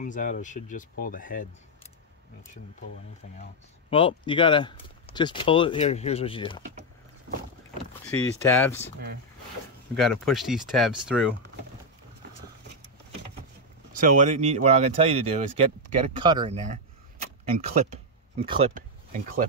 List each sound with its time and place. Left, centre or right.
0.0 s speech: left
3.9 s speech: centre
8.1 s speech: centre
9.9 s speech: centre
13.9 s speech: right
16.2 s arrow: centre
17.8 s a sound: centre